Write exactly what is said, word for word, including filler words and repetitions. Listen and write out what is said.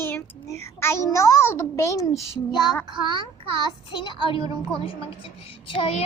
Ay ne oldu benim işim ya. Ya kanka, seni arıyorum konuşmak için. Çayı.